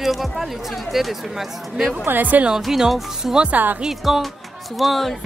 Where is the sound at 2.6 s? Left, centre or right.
Centre.